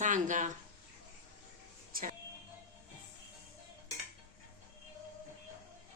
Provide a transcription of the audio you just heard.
सांगा. छान.